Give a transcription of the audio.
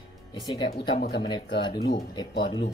Saya akan utamakan mereka dulu, depa dulu.